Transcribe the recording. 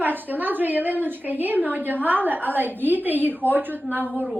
Бачите, у нас вже ялиночка є, ми одягали, але діти її хочуть на гору.